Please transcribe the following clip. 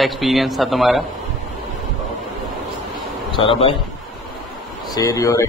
Experience था तुम्हारा? सौरभ भाई, share your.